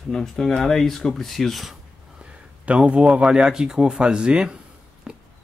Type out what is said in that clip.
Se não estou enganado, é isso que eu preciso. Então eu vou avaliar aqui o que eu vou fazer.